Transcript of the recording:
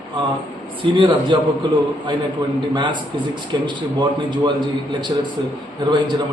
Senior అధ్యాపకులు అయినటువంటి maths, physics, chemistry, botany, zoology lecturers నిర్వహించడం.